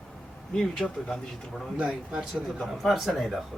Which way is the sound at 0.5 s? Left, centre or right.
Centre.